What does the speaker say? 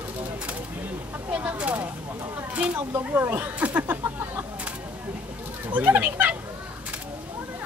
他配那个 King of the World。我给你看。